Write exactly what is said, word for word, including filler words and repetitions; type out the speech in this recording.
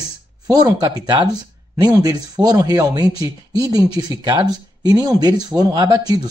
Foram captados, nenhum deles foram realmente identificados e nenhum deles foram abatidos.